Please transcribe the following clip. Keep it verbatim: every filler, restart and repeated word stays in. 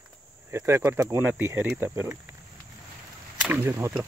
Esto se corta con una tijerita, pero nosotros.